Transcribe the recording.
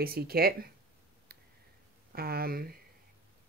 Kit.